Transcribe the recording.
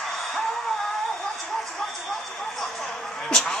And how